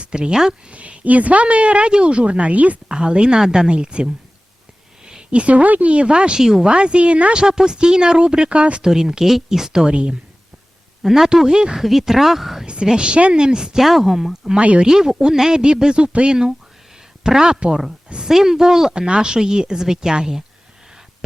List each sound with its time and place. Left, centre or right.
0.0 s speech: centre
0.7 s speech: right
2.9 s a woman's voice: centre
3.7 s a woman's voice: right
6.4 s a woman's voice: centre
6.7 s speech: centre
7.4 s a woman's voice: centre
8.9 s a woman's voice: centre
11.0 s a woman's voice: centre
12.6 s a woman's voice: centre
14.5 s a woman's voice: right